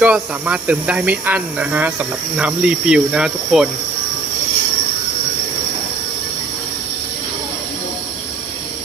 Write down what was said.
ก็สามารถเติมได้ไม่อั้นนะฮะสำหรับน้ำ refill นะฮะทุกคน